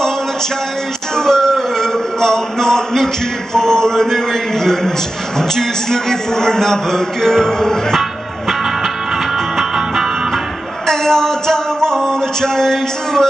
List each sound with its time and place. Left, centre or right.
1.1 s music: centre
3.5 s a man's voice: centre
10.9 s music: centre